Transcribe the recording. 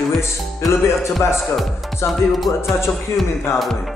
A little bit of Tabasco. Some people put a touch of cumin powder in.